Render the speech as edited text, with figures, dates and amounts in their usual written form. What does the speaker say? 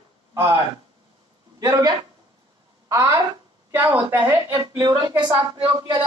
Are. Clear हो गया? Are क्या होता है? एक प्लूरल के साथ प्रयोग किया जाता।